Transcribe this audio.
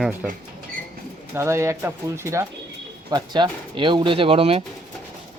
হ্যাঁ স্যার। দাদা, এই একটা ফুল শিরা বাচ্চা, এও উড়েছে গরমে।